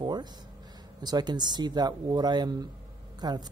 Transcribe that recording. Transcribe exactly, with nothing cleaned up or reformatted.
Forth. And so I can see that what I am kind of